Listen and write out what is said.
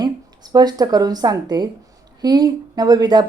स्पष्ट करून सांगते. ही नवविधा.